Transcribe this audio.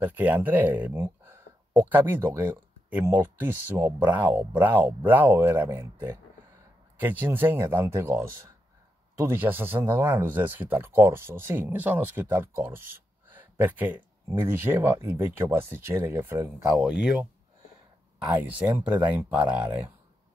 Perché Andrea, ho capito che è moltissimo bravo, bravo, bravo veramente, che ci insegna tante cose. Tu dici a 61 anni sei iscritto al corso? Sì, mi sono iscritto al corso, perché mi diceva il vecchio pasticcere che frequentavo io, hai sempre da imparare.